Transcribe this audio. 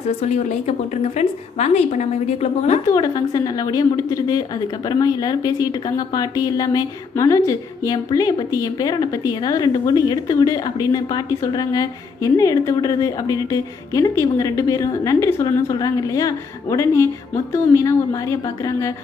சொல்லி ஒரு லைக்கை போட்டுருங்க ஃப்ரெண்ட்ஸ். வாங்க இப்போ நம்ம வீடியோக்குள்ளே போகலாம். முத்துவோட ஃபங்க்ஷன் நல்லபடியாக முடிஞ்சிருது. அதுக்கப்புறமா எல்லாரும் பேசிக்கிட்டு இருக்காங்க, பாட்டி எல்லாமே. மனோஜ், என் பிள்ளைய பற்றி என் பேரனை பற்றி ஏதாவது ரெண்டு மூணு எடுத்து விடு அப்படின்னு பாட்டி சொல்கிறாங்க. என்ன எடுத்து விடுறது அப்படின்னுட்டு எனக்கு இவங்க ரெண்டு பேரும் நன்றி சொல்லணும்னு சொல்கிறாங்க இல்லையா. உடனே முத்துவும் மீனா ஒரு மாதிரியா பார்க்குறாங்க.